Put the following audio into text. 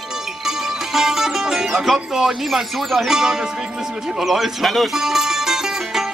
Da kommt noch niemand zu dahinter, deswegen müssen wir den erläutern. Na los!